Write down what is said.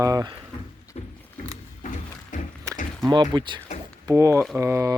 Мабуть, по